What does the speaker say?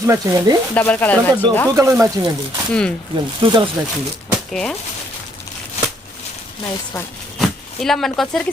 Matching అండి. Double colour. Two colour matching అండి, two colours matching. Okay, nice one. ఇలా మనకు వచ్చరికి.